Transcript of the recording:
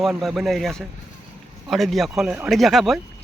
ભગવાનભાઈ બનાવી રહ્યા છે. અડદિયા ખોલે, અડદિયા ખા ભાઈ.